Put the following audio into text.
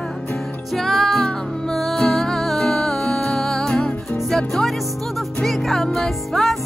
Te amar. Se há dores tudo fica mais fácil.